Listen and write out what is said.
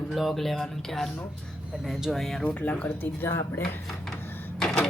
Vlog લેવાનું ક્યારનું. અને જો અહીંયા રોટલા કરતી દીધા આપણે.